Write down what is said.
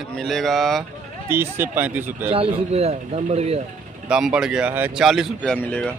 मिलेगा 30 से 35 रुपया। 40 रुपया दाम बढ़ गया। दाम बढ़ गया है, 40 रुपया मिलेगा।